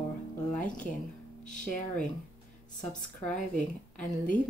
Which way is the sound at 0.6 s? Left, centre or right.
Centre.